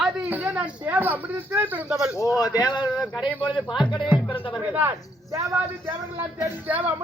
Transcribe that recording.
ஆதியிலே நான் தேவ அமிர்தத்திலே பிறந்தவள். ஓ, தேவ கடையும் பொழுது பார்க்கடலில் பிறந்தவர்கள். தேவாதி தேவர்களாம் தேடி தேவ.